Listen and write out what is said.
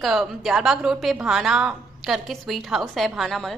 Dayalbagh road पे भाना करके sweet house है, भानामल।